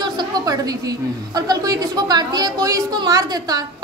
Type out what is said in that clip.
और सबको पड़ रही थी और कल कोई किसी को काटती है, कोई इसको मार देता।